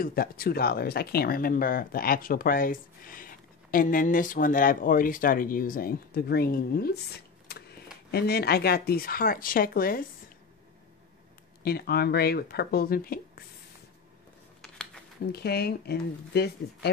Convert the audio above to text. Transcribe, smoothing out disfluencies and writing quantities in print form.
$2. I can't remember the actual price. And then this one that I've already started using, the greens. And then I got these heart checklists in ombre with purples and pinks. Okay, and this is